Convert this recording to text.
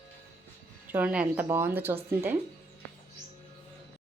చూడండి ఎంత బాగుందో చూస్తుంటే.